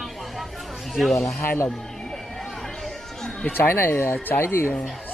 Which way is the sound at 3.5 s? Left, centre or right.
Left.